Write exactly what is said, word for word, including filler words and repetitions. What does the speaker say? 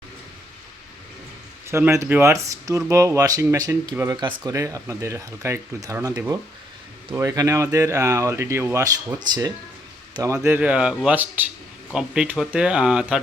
সম্মানিত viewers, turbo washing machine কীভাবে কাজ করে আপনাদের হালকা একটু ধারণা দেব। তো এখানে আমাদের অলরেডি ওয়াশ হচ্ছে। তো আমাদের ওয়াশ কমপ্লিট হতে থার্টি।